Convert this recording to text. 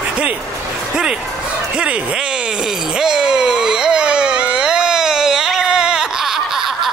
Hit it, hit it, hit it. Hey, hey, hey, hey, hey.